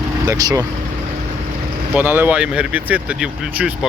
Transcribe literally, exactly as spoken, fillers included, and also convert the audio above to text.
Так що поналиваємо гербіцид, тоді включусь.